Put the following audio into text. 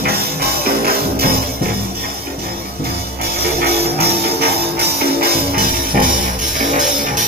(no speech)